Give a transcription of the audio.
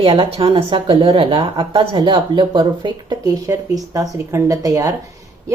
याला छान असा कलर आला. आता झालं आपलं परफेक्ट केशर पिस्ता श्रीखंड तयार.